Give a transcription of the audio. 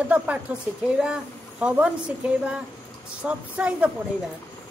ବେଦ ପାଠ ଶିଖେଇବା, ହବନ ଶିଖେଇବା, ସବସାଇଦ ପଢ଼େଇବା।